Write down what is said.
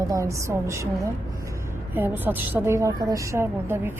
Da aynısı oldu şimdi. Bu satışta değil arkadaşlar. Burada bir